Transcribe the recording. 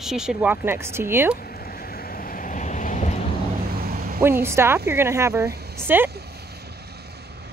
She should walk next to you. When you stop, you're going to have her sit.